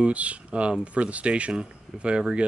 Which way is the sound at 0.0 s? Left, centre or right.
Right.